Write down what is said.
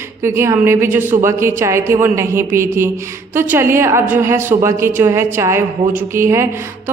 क्योंकि हमने भी जो सुबह की चाय थी वो नहीं पी थी। तो चलिए अब जो है सुबह की जो है चाय हो चुकी है। तो।